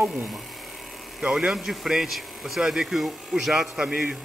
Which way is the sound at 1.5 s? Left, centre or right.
Centre.